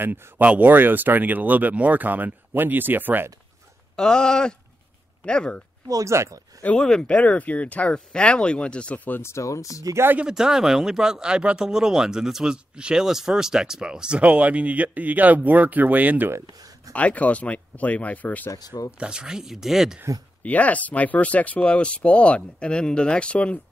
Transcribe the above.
And while Wario is starting to get a little bit more common, when do you see a Fred? Never. Well, exactly. It would have been better if your entire family went to the Flintstones. You gotta give it time. I brought the little ones, and this was Shayla's first expo. So, I mean, you gotta work your way into it. I caused my first expo. That's right, you did. Yes, my first expo I was Spawn, and then the next one,